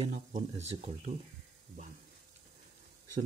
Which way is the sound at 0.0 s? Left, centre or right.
Right.